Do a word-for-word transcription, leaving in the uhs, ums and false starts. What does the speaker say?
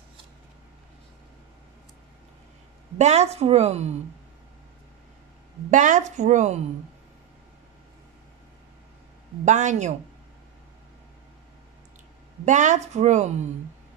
Bathroom, bathroom. Baño. Bathroom.